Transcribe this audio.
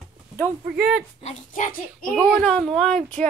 Don't forget, I can catch it. We're going on live chat.